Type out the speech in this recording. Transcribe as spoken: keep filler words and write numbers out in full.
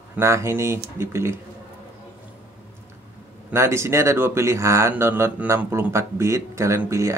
Nah, ini dipilih. Nah, di sini ada dua pilihan, download enam puluh empat bit, kalian pilih.